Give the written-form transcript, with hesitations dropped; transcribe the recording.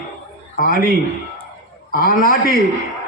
కానీ ఆనాటి